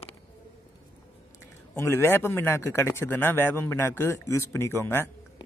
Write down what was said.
உங்களுக்கு வேப்பம் பிண்ணாக்கு கிடைச்சதுன்னா வேப்பம் பிண்ணாக்கு யூஸ் பண்ணிக்கோங்க.